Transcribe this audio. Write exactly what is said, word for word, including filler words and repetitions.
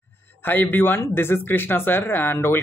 Hi everyone, this is Krishna sir and welcome.